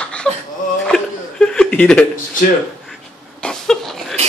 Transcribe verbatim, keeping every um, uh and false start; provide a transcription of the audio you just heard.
Oh, Eat it. Just chill.